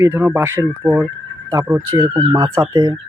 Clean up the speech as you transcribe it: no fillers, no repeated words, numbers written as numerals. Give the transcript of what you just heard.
এই ধরনের বাঁশের উপর, তারপর হচ্ছে এরকম মাচাতে।